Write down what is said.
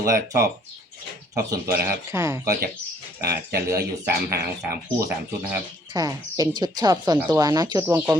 ว่าชอบส่วนตัวนะครับ ค่ะ ก็จะเหลืออยู่สามหางสามคู่สามชุดนะครับ ค่ะ เป็นชุดชอบส่วนตัวเนาะชุดวงกลม